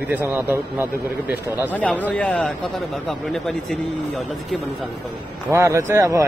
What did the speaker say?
विदेशमा नदौडेको बेस्ट होला। अनि हाम्रो यहाँ कतार भएको हाम्रो नेपाली चेलीहरूलाई चाहिँ के भन्न चाहनुहुन्छ तपाईँ? उहाँहरूलाई चाहिँ अब।